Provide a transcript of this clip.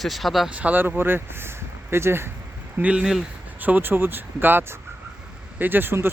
সাদা সাদার উপরে এই যে নীল নীল সবুজ সবুজ গাছ, এই যে সুন্দর।